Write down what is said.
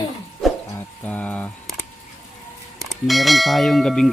At meron tayong gabing.